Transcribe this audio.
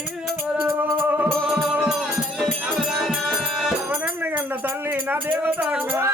కన్న తల్లి నా దేవత.